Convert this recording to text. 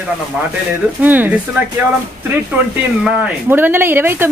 అన్న మాటే లేదు. ఇది ఇస్తున్నా కేవలం 329. 329.